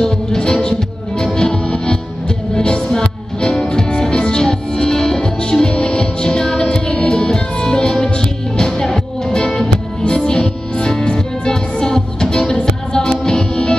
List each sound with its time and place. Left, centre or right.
0.0 s music: centre